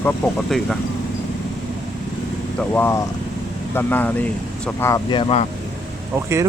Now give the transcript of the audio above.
ก็ปกตินะ แต่ว่า ด้านหน้านี่สภาพแย่มาก โอเค.